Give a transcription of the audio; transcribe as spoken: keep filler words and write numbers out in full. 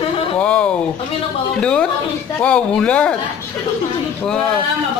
Wow. Dut. Wow, bulat. Wah.